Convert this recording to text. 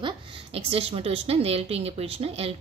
X dash மட்டும் வச்சுன்னா இந்த L2 இங்கே போயிடுச்சுன்னா எல்.